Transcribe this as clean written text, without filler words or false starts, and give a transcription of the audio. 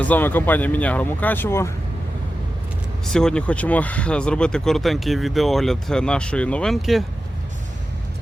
З вами компанія Мініагро Мукачево. Сьогодні хочемо зробити коротенький відеогляд нашої новинки.